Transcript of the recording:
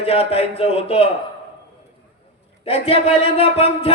ज्या ताईंचं होतं, त्यांचे पहिल्यांदा पंख.